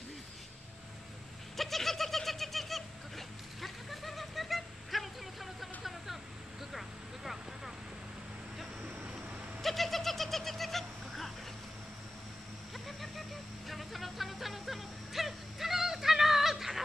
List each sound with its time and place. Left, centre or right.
1.6 s bird: centre
8.8 s vehicle: right
9.6 s bird: centre
12.7 s vehicle: centre
13.7 s music: centre